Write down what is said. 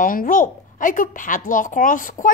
Long rope. I could paddle across quite.